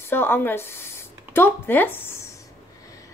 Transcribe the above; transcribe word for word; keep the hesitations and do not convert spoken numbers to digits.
So I'm gonna stop this.